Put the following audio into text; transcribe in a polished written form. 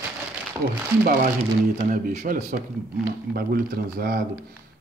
Porra, que embalagem bonita, né, bicho? Olha só que bagulho transado.